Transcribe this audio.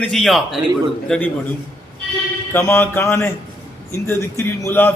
என்ன செய்யும்? தடிபடும். கமா கான இந்த திக்ரில்.